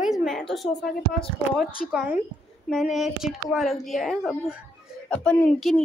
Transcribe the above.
मैं तो सोफ़ा के पास पहुंच चुका हूँ, मैंने एक चिटकुआ रख दिया है। अब अपन इनके।